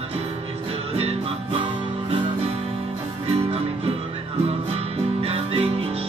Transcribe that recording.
You still hit my phone up, you got me moving on. And I'm thinking.